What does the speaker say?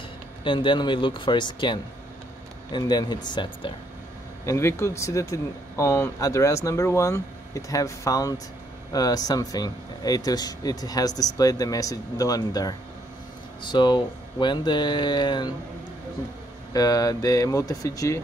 And then we look for a scan, and then hit set there. And we could see that on address number 1, it have found something. It has displayed the message done there. So when the multifg